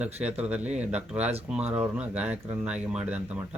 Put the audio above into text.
ಕ್ಷೇತ್ರದಲ್ಲಿ ಡಾಕ್ಟರ್ ರಾಜ್ಕುಮಾರ್ ಅವ್ರನ್ನ ಗಾಯಕರನ್ನಾಗಿ ಮಾಡಿದಂಥ ಮಠ.